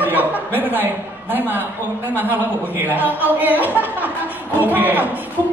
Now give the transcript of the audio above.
เดียวไม่เป็นไรได้มาโอ้ได้มา500ผมโอเคแล้ว โอเค โอเค คุ้ม.